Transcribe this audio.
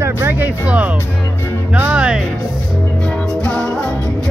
That reggae flow. Nice.